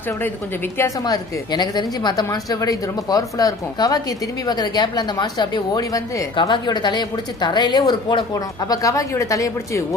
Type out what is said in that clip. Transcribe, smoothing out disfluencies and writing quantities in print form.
விட இது கொஞ்சம் வித்தியாசமா இருக்கு. எனக்கு தெரிஞ்சு மத்த மான்ஸ்டர் விட இது ரொம்ப பவர்ஃபுல்லா இருக்கும். கவாக்கி திரும்பி பார்க்குற கேப்ல அந்த மான்ஸ்டர் அப்படியே ஓடி வந்து கவாக்கியோட தலையை பிடிச்சி தரையிலே ஒரு போட போடும். அப்ப கவாக்கியோட தலையை பிடிச்சி